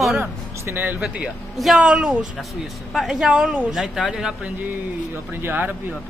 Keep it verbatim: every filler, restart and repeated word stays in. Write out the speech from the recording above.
Στην Ελβετία. Για όλους. Na Suíça. Για όλους. Na Itália eu aprendi, eu aprendi árabe, eu.